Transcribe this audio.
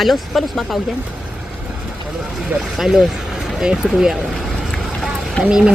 Palos? Palos ba tawag yan? Palos. Eh, si Kuya, oh. Namiming.